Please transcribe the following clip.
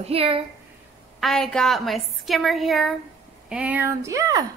Here, I got my skimmer here, and yeah.